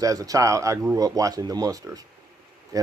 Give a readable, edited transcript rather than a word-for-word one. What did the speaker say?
As a child, I grew up watching the Munsters. And